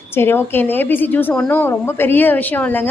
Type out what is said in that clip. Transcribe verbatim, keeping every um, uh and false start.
சரி, ஓகே. இந்த ABC juice ஒன்றும் ரொம்ப பெரிய விஷயம் இல்லைங்க.